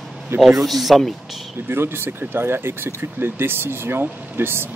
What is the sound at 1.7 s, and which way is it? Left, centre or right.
Speech, right.